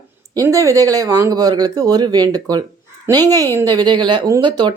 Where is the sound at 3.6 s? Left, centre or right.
Right.